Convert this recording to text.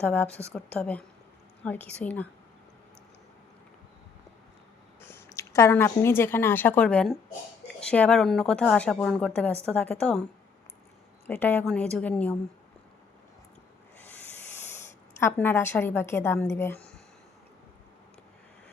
হবে, আফসোস করতে হবে, আর কিছুই না। কারণ আপনি যেখানে আশা করবেন সে আবার অন্য কোথাও আশা পূরণ করতে ব্যস্ত থাকে। তো এটাই এখন এই যুগের নিয়ম। আপনার আশারই বা কে দাম দিবে?